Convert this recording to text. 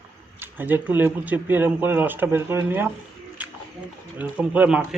এই যে একটু লেবু চেপিয়ে এরকম করে রসটা বের করে নিয়ে এরকম করে মাখিয়ে।